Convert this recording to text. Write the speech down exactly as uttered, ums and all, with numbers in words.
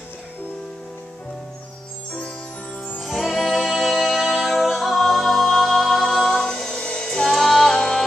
Paradise.